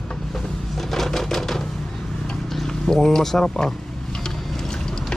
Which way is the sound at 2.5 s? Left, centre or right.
Centre.